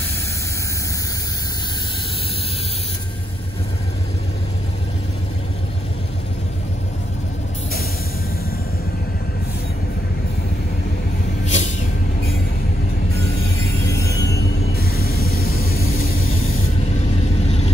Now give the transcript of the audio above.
(no speech)